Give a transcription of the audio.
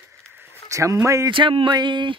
छ्याम्मै छ्याम्मै।